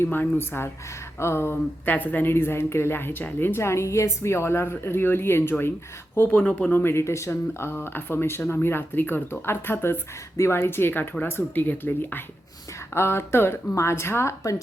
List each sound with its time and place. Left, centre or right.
0.0 s speech: left
6.1 s speech: left
6.7 s speech: left
12.9 s speech: left